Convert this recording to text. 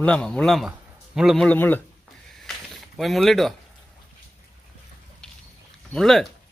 മുള്ളാമ്മ മുള്ളാമ്മ മുള്ളു മുള്ളു മുള്ളു പോയി മുള്ളിട്ടോ മുള്ള്.